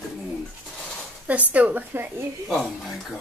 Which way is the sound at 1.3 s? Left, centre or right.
Right.